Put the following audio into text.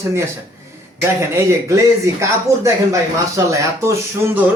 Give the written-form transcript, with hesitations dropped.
নিয়ে আসেন। দেখেন এই যে গ্লেজি কাপড় দেখেন ভাই, মাশাআল্লাহ এত সুন্দর।